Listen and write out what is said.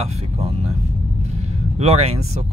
Con Lorenzo.